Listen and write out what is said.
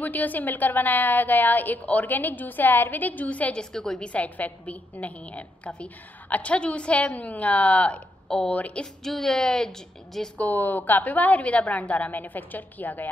बूटियों से मिलकर बनाया गया एक ऑर्गेनिक जूस है, आयुर्वेदिक जूस है, जिसके कोई भी साइड इफेक्ट भी नहीं है। काफ़ी अच्छा जूस है और इस जूस जिसको कापिवा आयुर्वेदा ब्रांड द्वारा मैन्युफैक्चर किया गया।